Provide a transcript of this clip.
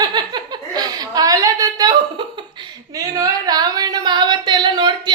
ಅಲ್ಲ ದತ್ತವು, ನೀನು ರಾಮಾಯಣ ಮಹಾಭಾರತ ಎಲ್ಲ ನೋಡ್ತೀಯ.